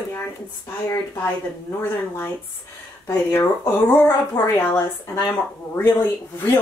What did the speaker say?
Yarn inspired by the Northern Lights, by the Aurora Borealis, and I'm really, really